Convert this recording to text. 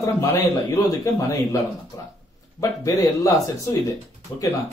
ಮನೆ ಇಲ್ಲ, ಇರೋದಕ್ಕೆ ಮನೆ ಇಲ್ಲ ನನ್ನ ಹತ್ರ, ಬಟ್ ಬೇರೆ ಎಲ್ಲ ಅಸೆಟ್ಸ್ ಇದೆ, ಓಕೆನಾ?